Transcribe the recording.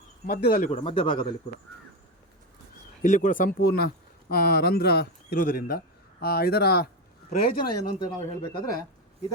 ಮಧ್ಯದಲ್ಲಿ ಕೂಡ, ಮಧ್ಯಭಾಗದಲ್ಲಿ ಕೂಡ ಇಲ್ಲಿ ಕೂಡ ಸಂಪೂರ್ಣ ರಂಧ್ರ ಇರುವುದರಿಂದ ಇದರ ಪ್ರಯೋಜನ ಏನು ಅಂತ ನಾವು ಹೇಳಬೇಕಾದ್ರೆ.